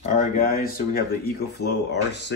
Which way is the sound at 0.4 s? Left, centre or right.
Left.